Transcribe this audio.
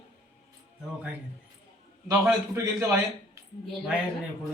दवाखान्यात. दवाखान्यात कुठे गेले ते बाहेर? बाहेर नाही कुठं.